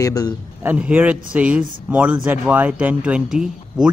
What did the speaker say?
Label. And here it says model ZY1020.